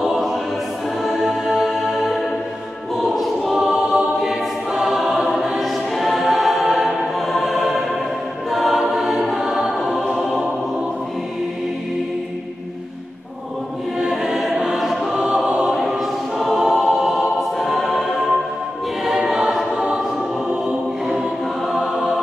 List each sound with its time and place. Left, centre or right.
0.0 s choir: centre
1.0 s music: centre
3.0 s choir: centre
3.5 s choir: centre
14.1 s choir: centre
15.1 s choir: centre
15.7 s choir: centre
19.3 s choir: centre